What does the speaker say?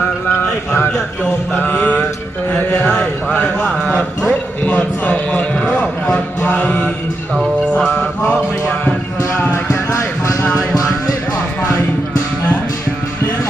ให้กับญาติโยมวันนี้จะได้เรียกว่าหมดทุกข์หมดโศกหมดโรคหมดภัย สัพพะเคราะห์ภยันตรายจะได้มลายหายสิ้นออกไปนะ เลี้ยง